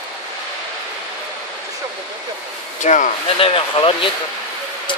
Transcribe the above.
这样。那边好了，你。